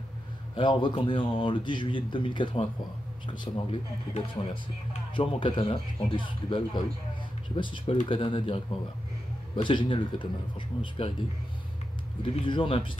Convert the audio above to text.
Alors on voit qu'on est le 10 juillet 2083, parce que c'est en anglais, donc les dates sont inversées. Genre mon katana, je prends des balles au cas où. Je sais pas si je peux aller au katana directement voir. Bah, c'est génial le katana, franchement, super idée. Au début du jeu, on a un pistolet.